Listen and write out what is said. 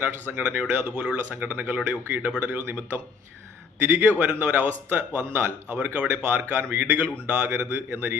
സംഘടനയുടെ അതുപോലുള്ള സംഘടനകളുടെ ഒക്കെ ഇടപെടലുകൾ നിമിത്തം തിരികെ വരുന്ന ഒരവസ്ഥ വന്നാൽ അവർക്കവിടെ പാർക്കാൻ വീടുകൾ ഉണ്ടാകരുത് എന്ന.